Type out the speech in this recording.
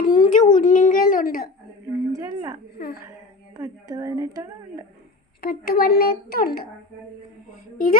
അഞ്ച് കുഞ്ഞുങ്ങളുണ്ട്. അഞ്ചല്ല, 10-18 ഉണ്ട്. 10-18 ഉണ്ട്. ഇത്.